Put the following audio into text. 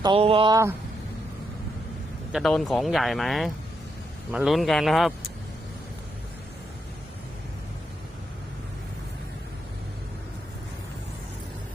โตวะ จะโดนของใหญ่ไหม มาลุ้นกันนะครับ